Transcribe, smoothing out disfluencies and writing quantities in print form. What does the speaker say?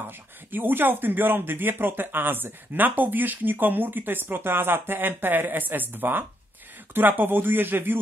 I udział w tym biorą dwie proteazy. Na powierzchni komórki to jest proteaza TMPRSS2, która powoduje, że wirus